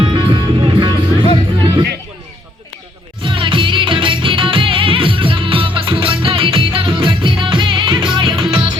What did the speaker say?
కిరీటమెట్టినవే దుర్గమ్మ, పసుపు బండారి నీ తనువు కట్టినవే మాయమ్మ.